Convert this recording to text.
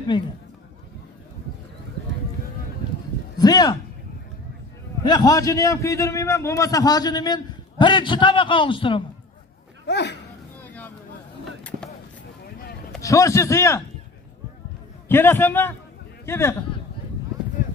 Menga. Ziyo. Men hojini ham kuydirmayman, bo'lmasa hojini men birinchi toboqqa olishtiraman. Sho'rchi Ziyo. Kelasanmi? Kel bu yoqqa.